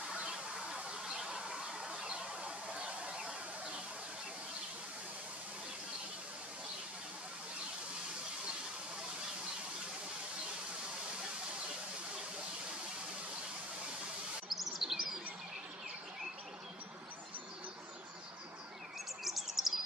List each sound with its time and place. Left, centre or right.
1.0 s a sound: centre
14.5 s chirp: centre
19.2 s chirp: centre